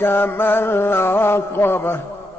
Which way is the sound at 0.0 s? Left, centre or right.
Left.